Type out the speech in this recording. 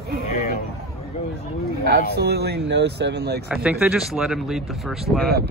Absolutely no 7 legs. I think they just let him lead the first lap.